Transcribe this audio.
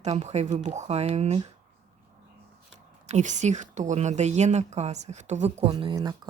Там хай вибухає в них. І всі, хто надає накази, хто виконує накази.